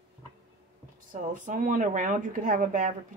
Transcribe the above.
So someone around you could have a bad reputation.